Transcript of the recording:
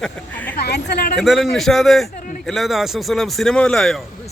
എന്തായാലും നിഷാദ്, എല്ലാവിധ ആശംസകളും. സിനിമ വല്ലതായോ?